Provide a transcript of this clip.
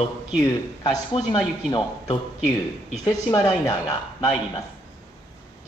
特急賢島行きの特急伊勢志摩ライナーが参ります。